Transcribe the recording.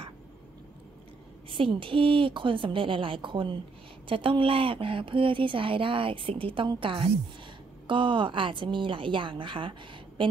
สิ่งที่คนสำเร็จหลายๆคนจะต้องแลกนะคะเพื่อที่จะให้ได้สิ่งที่ต้องการ ก็อาจจะมีหลายอย่างนะคะ เป็น